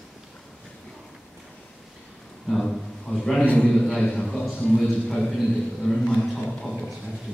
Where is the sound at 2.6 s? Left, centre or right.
Centre.